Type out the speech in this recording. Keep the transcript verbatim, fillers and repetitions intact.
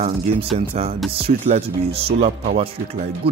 And game center. The street light will be solar powered street light. Good.